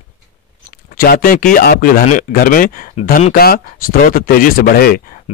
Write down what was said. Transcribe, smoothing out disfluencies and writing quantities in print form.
चाहते हैं कि आपके घर में धन का स्रोत तेजी से बढ़े,